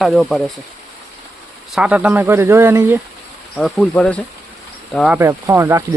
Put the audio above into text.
જો પડે છે સાટા, તમે કોઈ જોયા નહીં છે. હવે ફૂલ પડે છે, તો આપણે ફોન રાખી.